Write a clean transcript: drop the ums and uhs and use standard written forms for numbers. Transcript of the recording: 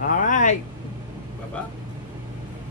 All right. Bye-bye.